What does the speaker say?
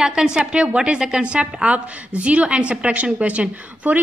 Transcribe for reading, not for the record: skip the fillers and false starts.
Concept है, what is the concept of zero and subtraction question? For